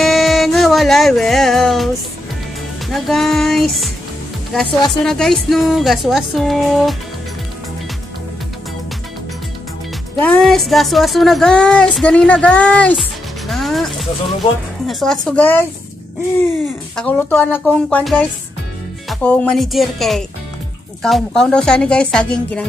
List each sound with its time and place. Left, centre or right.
0.0 s music: centre
2.9 s speech: centre
5.0 s speech: centre
10.1 s speech: centre
13.5 s music: centre
14.9 s speech: centre
16.9 s speech: centre